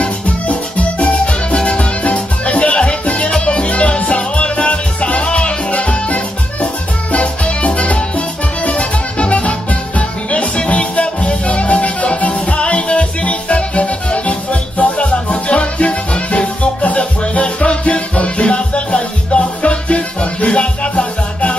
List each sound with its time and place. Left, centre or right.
0.5 s music: left